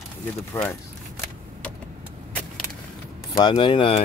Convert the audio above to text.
Look at the price. $5.99.